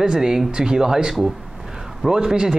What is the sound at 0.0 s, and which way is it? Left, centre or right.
Speech, centre.